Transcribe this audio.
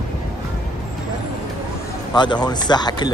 هذا هون الساحة كلها.